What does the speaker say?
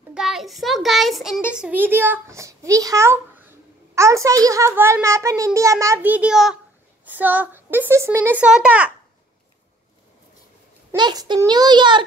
Guys, so guys, in this video we have also you have world map and India map video. So this is Minnesota. Next, New York.